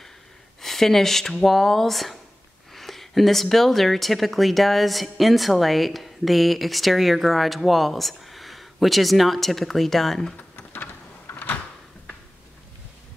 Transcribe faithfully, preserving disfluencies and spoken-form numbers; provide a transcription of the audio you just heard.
Finished walls. And this builder typically does insulate the exterior garage walls, which is not typically done.